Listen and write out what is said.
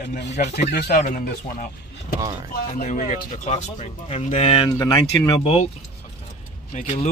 And then we got to take this out and then this one out. All right. And then we get to the clock spring. And then the 19 mil bolt, make it loose.